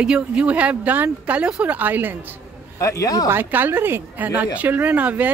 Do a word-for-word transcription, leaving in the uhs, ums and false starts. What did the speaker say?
You, you have done colorful islands. Uh, yeah. By coloring, and our Yeah, yeah. children are very.